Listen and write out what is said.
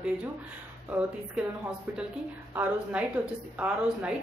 తేజు తీసుకెళ్ళాను హాస్పిటల్కి. ఆ రోజు నైట్ వచ్చేసి, ఆ రోజు నైట్.